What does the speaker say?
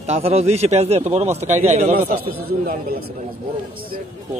তাছাড়াও যে সে পেঁয়াজ দিয়ে এত বড় মাছ তো কাইদা এটা দরকার। আসতেছে জুন আনবে লাগছে মাছ, বড় মাছ।